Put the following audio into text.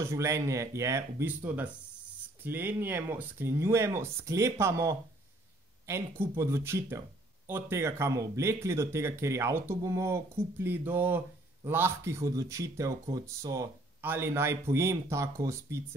Življenje je v bistvu, da sklenjujemo, sklepamo en kup odločitev. Od tega, kaj bomo oblekli, do tega, kateri avto bomo kupili, do lahkih odločitev, kot so, ali naj pojem tako pice.